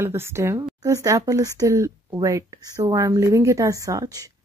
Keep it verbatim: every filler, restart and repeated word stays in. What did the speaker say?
The stem, because the apple is still wet, so I'm leaving it as such.